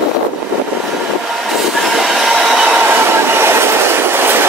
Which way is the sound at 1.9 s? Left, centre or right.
Centre.